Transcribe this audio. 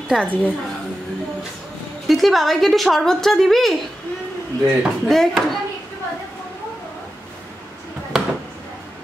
আজকে তিতলি বাবাইকে একটু শরবতটা দিবি? দে একটু।